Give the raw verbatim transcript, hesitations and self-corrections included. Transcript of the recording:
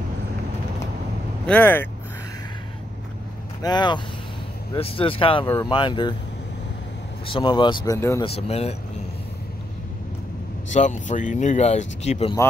All right. Now, this is just kind of a reminder for some of us have been doing this a minute, and something for you new guys to keep in mind.